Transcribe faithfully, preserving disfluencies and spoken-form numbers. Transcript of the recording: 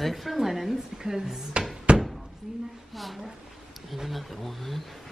For linens because And another one.